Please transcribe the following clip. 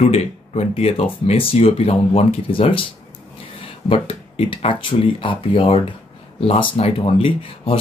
Today, 20th of May, COEP round 1 की results, but it actually appeared last night only. और